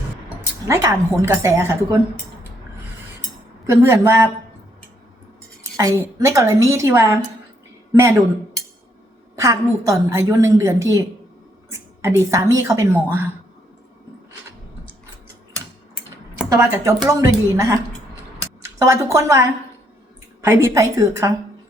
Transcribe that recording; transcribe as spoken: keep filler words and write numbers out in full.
รายการโหนกระแสค่ะทุกคน เพื่อนๆว่า ไอในกรณีที่ว่า แม่โดนพรากลูกตอนอายุหนึ่งเดือนที่อดีตสามีเขาเป็นหมอค่ะ แต่ว่าก็จบลงด้วยดีนะคะ แต่ว่าทุกคนว่าไผผิดไผถูกค่ะ